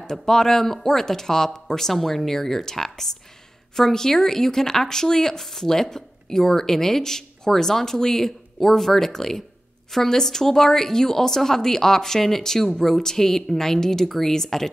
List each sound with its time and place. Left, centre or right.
0.0 s speech: centre